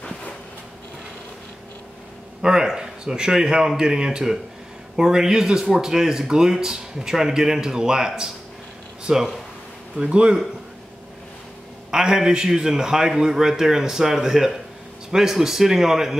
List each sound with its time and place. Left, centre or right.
2.4 s speech: centre
11.9 s speech: centre